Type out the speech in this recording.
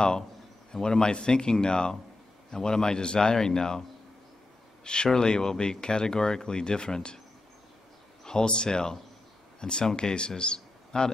And what am I thinking now? And what am I desiring now? Surely it will be categorically different, wholesale, in some cases. Not